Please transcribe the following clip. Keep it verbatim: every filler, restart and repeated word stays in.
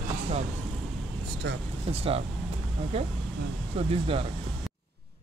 Stop. Stop. Stop. Okay. So this direct.